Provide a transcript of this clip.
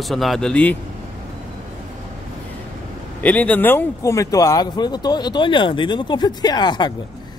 Posicionado ali. Ele ainda não completou a água. Eu falei, eu tô olhando, ainda não completei a água.